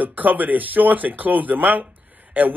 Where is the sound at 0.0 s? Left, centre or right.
Right.